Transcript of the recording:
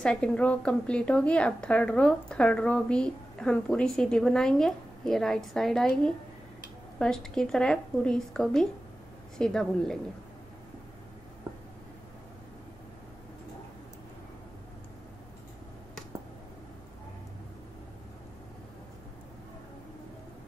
Second row complete होगी। अब third row भी हम पूरी सीधी बनाएंगे। ये राइट साइड आएगी, फर्स्ट की तरह पूरी इसको भी सीधा बुन लेंगे।